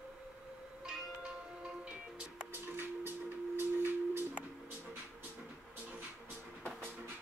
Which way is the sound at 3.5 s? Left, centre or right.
Right.